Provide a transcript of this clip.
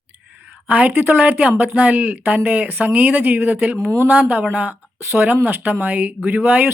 1954-ൽ തന്റെ സംഗീത ജീവിതത്തിൽ മൂന്നാം തവണ സ്വരം നഷ്ടമായി ഗുരുവായൂർ.